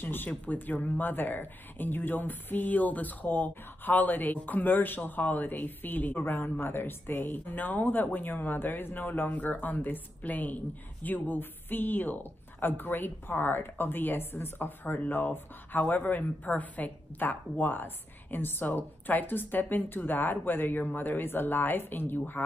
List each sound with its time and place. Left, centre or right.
0.0 s speech: left